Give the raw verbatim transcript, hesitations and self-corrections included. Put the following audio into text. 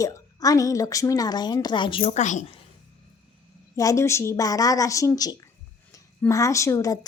आणि लक्ष्मीनारायण राजयोग आहे. या दिवशी बारा राशींचे महाशिवरात्री.